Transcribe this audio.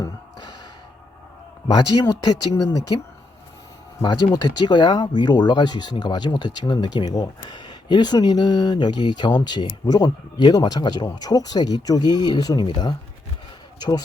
마지못해 찍는 느낌? 마지못해 찍어야 위로 올라갈 수 있으니까 마지못해 찍는 느낌이고, 1순위는 여기 경험치 무조건 얘도 마찬가지로 초록색 이쪽이 1순위입니다. 초록색.